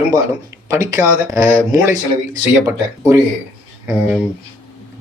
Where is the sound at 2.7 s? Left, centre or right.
Centre.